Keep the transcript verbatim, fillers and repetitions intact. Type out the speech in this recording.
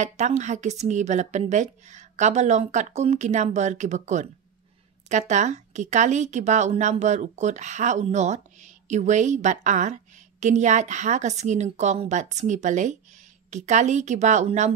Tang ha ki sngi bala penbet kabalong kat kum ki number ki bakun. Kata ki kali ki ba u number ukot ha u not iwei bat r kin yat ha ka sngi nengkong bat sngi pale ki kali ki ba u number.